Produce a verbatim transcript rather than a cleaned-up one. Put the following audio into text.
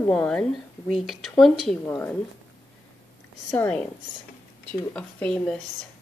One, week twenty-one, science, to a famous